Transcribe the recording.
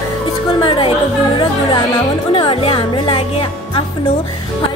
स्कुलमा रहेको गुरु र गुरुआमा हुन्। उनीहरूले हाम्रो लागि आफ्नो।